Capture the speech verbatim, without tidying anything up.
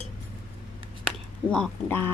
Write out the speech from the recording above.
หลอกดา